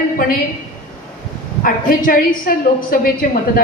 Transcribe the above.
साधारणपणे 48 लोकसभेचे मतदार.